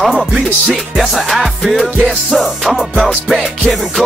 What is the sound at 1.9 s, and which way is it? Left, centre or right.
Music, centre.